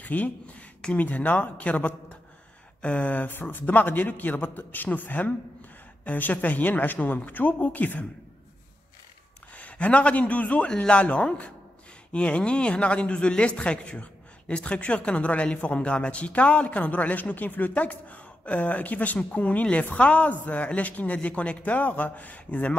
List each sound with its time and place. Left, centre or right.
0.0 s a sound: left
0.9 s speech: left
9.6 s a man's voice: left